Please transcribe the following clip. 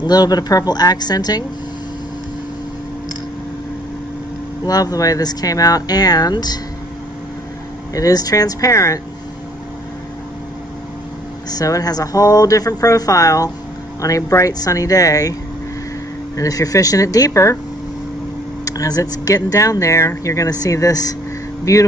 A little bit of purple accenting. Love the way this came out, and it is transparent, so it has a whole different profile on a bright sunny day. And if you're fishing it deeper, as it's getting down there, you're going to see this beautiful.